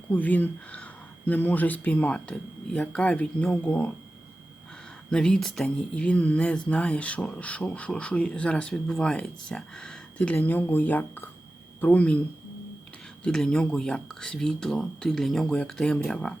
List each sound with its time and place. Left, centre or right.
0.1 s speech: centre
5.1 s speech: centre
10.3 s speech: left
13.2 s speech: centre